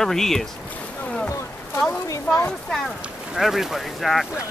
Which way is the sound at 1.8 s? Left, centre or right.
Left.